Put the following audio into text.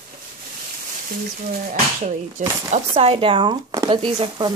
These were actually just upside down, but these are for